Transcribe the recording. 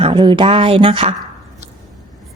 ารือได้นะคะ